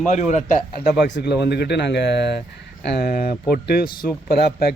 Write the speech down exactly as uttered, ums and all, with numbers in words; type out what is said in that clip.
மாதிரி ஒரு அட்டை அட்டை பாக்ஸுக்குள்ளே வந்துக்கிட்டு நாங்கள் போட்டு சூப்பராக பேக்.